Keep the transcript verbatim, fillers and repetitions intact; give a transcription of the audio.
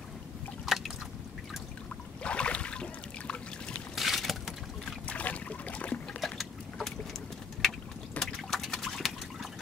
(no speech)